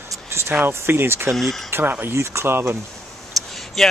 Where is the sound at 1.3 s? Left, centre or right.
Centre.